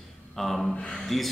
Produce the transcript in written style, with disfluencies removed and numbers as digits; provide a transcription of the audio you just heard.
These